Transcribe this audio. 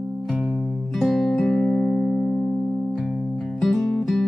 (no speech)